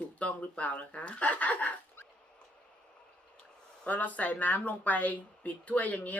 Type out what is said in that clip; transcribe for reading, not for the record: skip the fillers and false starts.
ถูกต้องหรือเปล่านะคะ พอเราใส่น้ำลงไปปิดถ้วยอย่างนี้